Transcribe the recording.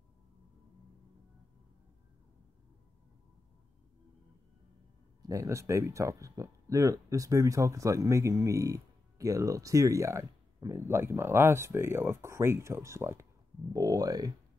Dang, this baby talk is like making me get a little teary-eyed. I mean, like in my last video of Kratos, like, boy.